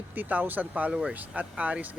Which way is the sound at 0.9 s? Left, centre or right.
Centre.